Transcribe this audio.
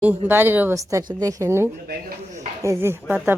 বাড়ির অবস্থাটা দেখে নিই। এই যে পাতা।